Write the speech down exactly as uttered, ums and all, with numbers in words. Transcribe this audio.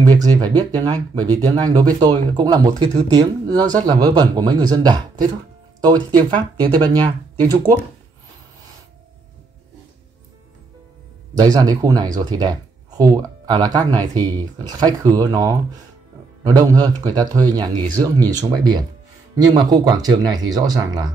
Việc gì phải biết tiếng Anh, bởi vì tiếng Anh đối với tôi cũng là một thứ thứ tiếng nó rất là vớ vẩn của mấy người dân đảo. Thế thôi. Tôi thì tiếng Pháp, tiếng Tây Ban Nha, tiếng Trung Quốc. Đấy, ra đến khu này rồi thì đẹp. Khu Alacarte này thì khách khứa nó nó đông hơn, người ta thuê nhà nghỉ dưỡng nhìn xuống bãi biển. Nhưng mà khu quảng trường này thì rõ ràng là